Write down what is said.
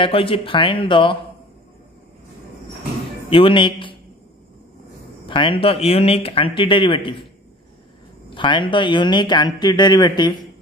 କହିଛି find the unique antiderivative, find the unique antiderivative.